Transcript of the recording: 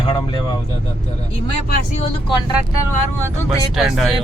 હણમ લેવા આવતા હતા અત્યારે. એમાં પાછી ઓલું કોન્ટ્રાક્ટર વાળું હતું. Bus stand.